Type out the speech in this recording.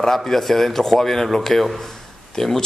Rápida hacia adentro, juega bien el bloqueo. Tiene mucha